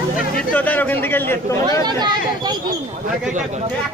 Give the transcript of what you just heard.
ওখান থেকে।